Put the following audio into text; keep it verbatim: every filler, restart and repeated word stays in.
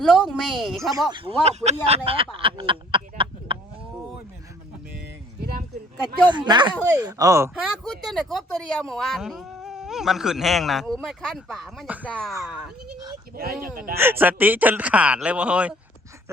โล่งแม่เขาบอกว่าผู้เดียวแล้วป่านี่ โอ้ยแม่นให้มันแมง กระจม นะ เฮ้ย เออ หากูจนได้กบตัวเดียวเมื่อวานนี่ มันขึ้นแห้งนะ โอ้ไม่ขั้นป่ามันอยากด่า ยายจะกระด้า สติจนขาดเลยว่ะเฮ้ย